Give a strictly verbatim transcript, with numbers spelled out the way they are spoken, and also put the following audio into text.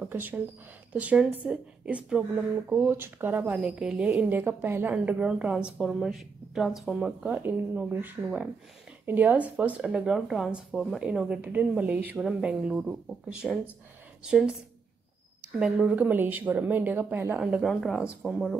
Okay students, तो students इस problem को छुटकारा पाने के लिए इंडिया का पहला underground transformer transformer का इनॉग्रेशन हुआ है। India's first underground transformer inaugurated in Malleshwaram, Bengaluru. Okay students students Bengaluru के मल्लेश्वरम में इंडिया का पहला अंडरग्राउंड ट्रांसफार्मर।